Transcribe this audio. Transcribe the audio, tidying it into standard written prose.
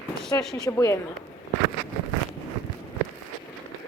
Strasznie się bojemy.